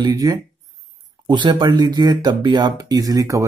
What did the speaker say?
लीजिए, उसे पढ़ लीजिए, तब भी आप इजीली कवर।